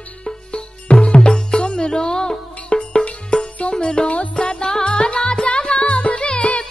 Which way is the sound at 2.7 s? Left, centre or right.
Left.